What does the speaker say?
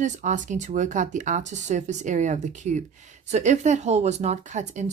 Is asking to work out the outer surface area of the cube. So if that hole was not cut into